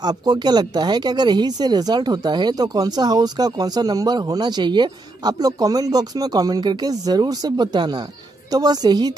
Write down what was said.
आपको क्या लगता है कि अगर यही से रिजल्ट होता है तो कौन सा हाउस का कौन सा नंबर होना चाहिए? आप लोग कमेंट बॉक्स में कमेंट करके ज़रूर से बताना। तो बस यही।